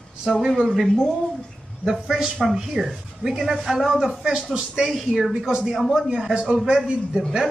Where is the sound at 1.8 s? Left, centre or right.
Centre.